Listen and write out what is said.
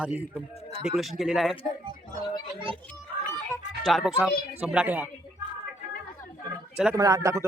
भारी एकदम डेकोरेशन केलेलं आहे. चार बॉक्सा सम्राट आहे हा. चला, तुम्हाला आत दाखवतो.